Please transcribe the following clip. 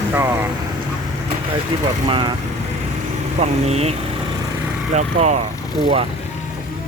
ก็ ใครที่บอกมา ฝั่งนี้ แล้วก็กลัว